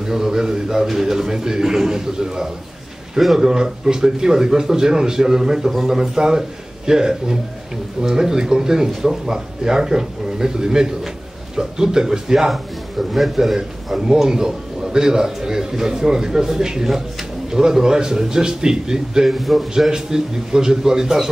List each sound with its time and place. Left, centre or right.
0.0 s a man's voice: centre
3.2 s a man's voice: centre
3.4 s a man's voice: centre
19.2 s a man's voice: centre
19.9 s a man's voice: centre